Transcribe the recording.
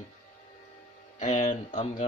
And I'm gonna